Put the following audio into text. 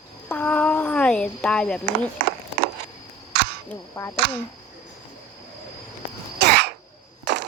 ตาย ตายแบบนี้ เดี๋ยวตายแป๊บนึง